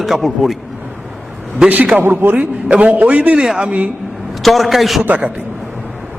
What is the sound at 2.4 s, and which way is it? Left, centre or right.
Speech, right.